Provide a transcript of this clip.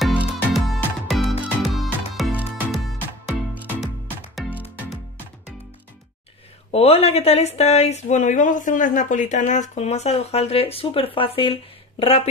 Hola, ¿qué tal estáis? Bueno, hoy vamos a hacer unas napolitanas con masa de hojaldre súper fácil, rápido.